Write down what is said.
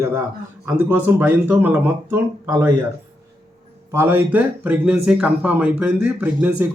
కదా, అందుకోసం భయంతో మళ్ళీ మొత్తం ఫాలో అయ్యారు. ఫాలో అయితే ప్రెగ్నెన్సీ కన్ఫామ్ అయిపోయింది. ప్రెగ్నెన్సీ.